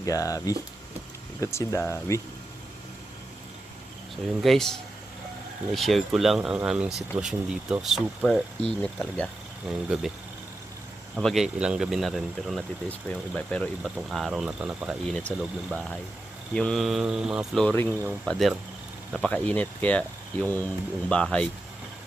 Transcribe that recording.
Gabi. Ikot si Dabi. So yun guys, na-share ko lang ang aming sitwasyon dito. Super init talaga ngayong gabi. Abagay, ilang gabi na rin pero natitiis pa yung iba. Pero iba tong araw na to, napakainit sa loob ng bahay. Yung mga flooring, yung pader, napakainit kaya yung buong bahay.